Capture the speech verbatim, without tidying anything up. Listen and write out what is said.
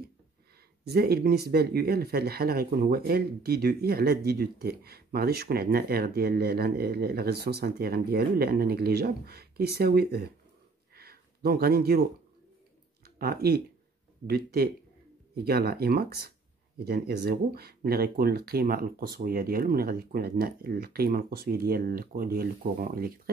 زائد بالنسبة ل U L في هذه الحالة غيكون هو L d de I على d de t. ما غاديش تكون عندنا R ديال la résistance interne ديالو لأن négligeable، كيساوي E. Donc غادي نديرو à I de t égale I max، إذا I zéro ملي غيكون القيمة القصويه ديالو، ملي غادي يكون عندنا القيمة القصويه ديال ديال ال courant électrique.